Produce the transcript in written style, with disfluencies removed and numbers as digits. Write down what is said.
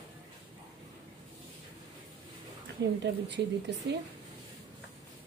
ক্রিমটা বিছিয়ে দিতেছি।